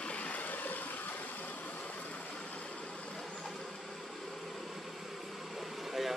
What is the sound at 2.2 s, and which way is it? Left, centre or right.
Vehicle, left.